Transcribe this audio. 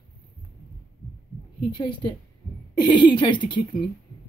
He tries to kick me.